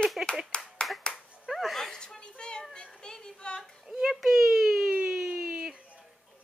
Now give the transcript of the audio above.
March 25th in the baby book. Yippee!